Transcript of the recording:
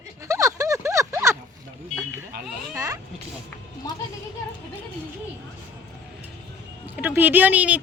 হ্যাঁ? একটু ভিডিও নিয়ে।